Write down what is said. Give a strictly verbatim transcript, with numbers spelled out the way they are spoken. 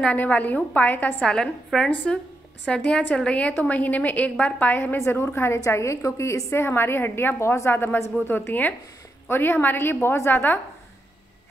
बनाने वाली हूँ पाए का सालन। फ्रेंड्स, सर्दियाँ चल रही हैं तो महीने में एक बार पाए हमें ज़रूर खाने चाहिए, क्योंकि इससे हमारी हड्डियाँ बहुत ज़्यादा मजबूत होती हैं और ये हमारे लिए बहुत ज़्यादा।